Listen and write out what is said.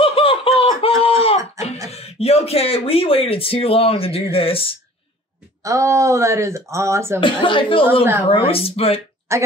You okay? We waited too long to do this. Oh, that is awesome. I feel a little gross, but.